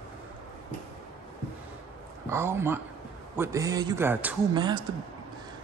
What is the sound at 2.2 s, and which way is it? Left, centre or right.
Speech, centre.